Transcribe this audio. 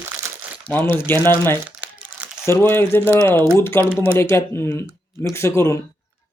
माणूस घेणार नाही. सर्व याच्यातलं ऊत काढून तुम्हाला एकात मिक्स करून.